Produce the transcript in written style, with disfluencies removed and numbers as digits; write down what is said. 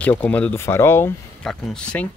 Aqui é o comando do farol, tá com